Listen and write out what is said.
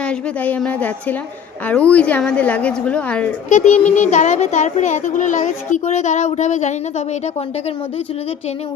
আসবে, তাই আমরা যাচ্ছিলাম। আর ওই যে আমাদের লাগেজগুলো, আর 3 মিনিট দাঁড়াবে, তারপরে এতগুলো লাগেজ কী করে তারা উঠাবে জানি না। তবে এটা কন্ট্যাক্টের মধ্যেই ছিল যে ট্রেনে।